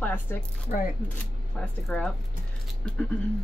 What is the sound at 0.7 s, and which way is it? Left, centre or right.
Speech, left.